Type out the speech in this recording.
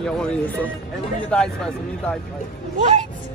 Hey, let me get the ice spice. Let me get the ice spice. What?